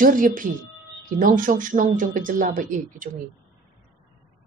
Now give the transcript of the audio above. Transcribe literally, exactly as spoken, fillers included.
Jur ye phi ki nong shong shnong jong ka jela ba e ki jongi.